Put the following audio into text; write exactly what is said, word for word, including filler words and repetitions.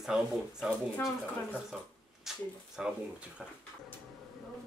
C'est un bon, c'est un bon mon petit frère. Mon frère, ça. C'est un bon mon petit frère.